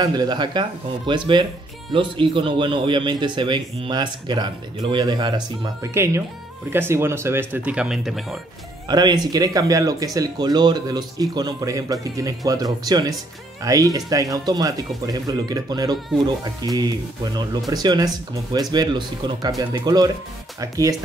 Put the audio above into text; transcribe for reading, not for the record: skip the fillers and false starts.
Le das acá, como puedes ver, los iconos, bueno, obviamente se ven más grandes. Yo lo voy a dejar así más pequeño, porque así, bueno, se ve estéticamente mejor. Ahora bien, si quieres cambiar lo que es el color de los iconos, por ejemplo, aquí tienes cuatro opciones. Ahí está en automático, por ejemplo, si lo quieres poner oscuro, aquí, bueno, lo presionas. Como puedes ver, los iconos cambian de color. Aquí está.